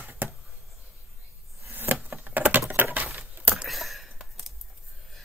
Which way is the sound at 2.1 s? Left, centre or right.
Right.